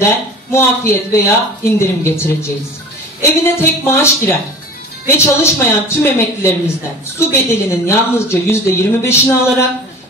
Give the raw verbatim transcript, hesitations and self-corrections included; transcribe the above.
Muafiyet veya indirim getireceğiz. Evine tek maaş giren ve çalışmayan tüm emeklilerimizden su bedelinin yalnızca yüzde yirmi beşini alarak